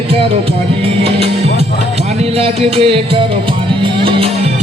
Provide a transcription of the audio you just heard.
কারো পানি, পানি লাগবে কারো পানি।